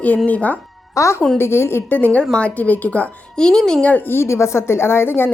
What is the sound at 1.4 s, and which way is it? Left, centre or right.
Speech, left.